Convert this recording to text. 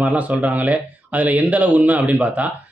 மாதிரிலாம் சொல்கிறாங்களே, அதில் எந்த அளவு உண்மை அப்படின்னு பார்த்தா,